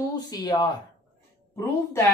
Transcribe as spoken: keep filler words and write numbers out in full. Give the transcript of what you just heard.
Two C R. Prove that.